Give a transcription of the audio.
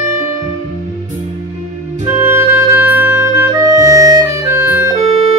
(no speech)